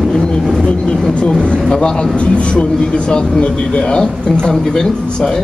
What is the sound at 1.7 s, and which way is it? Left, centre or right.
A man's voice, centre.